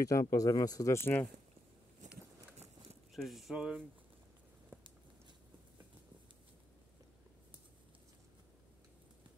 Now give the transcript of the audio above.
Witam, pozdrawiam serdecznie. Cześć czołem.